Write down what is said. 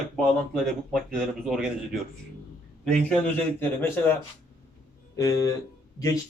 Bağlantılar yapıp makinelerimizi organize ediyoruz. Renklerin özellikleri mesela geçtiğimiz